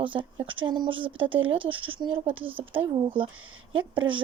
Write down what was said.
Якщо я не можу запитати Ельота, що ж мені робити, то запитай в Гугла. Як пережити.